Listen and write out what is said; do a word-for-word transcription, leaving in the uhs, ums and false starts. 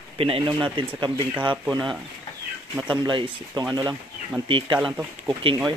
Pinainom natin sa kambing kahapon na matamlay is itong ano lang, mantika lang to, cooking oil.